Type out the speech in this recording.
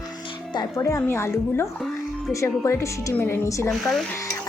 তারপরে আমি আলুগুলো প্রেশার কুকারে একটু সিটি মেরে নিয়েছিলাম, কারণ।